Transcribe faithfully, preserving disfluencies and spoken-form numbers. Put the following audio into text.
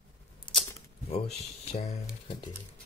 Ô cha cái đi.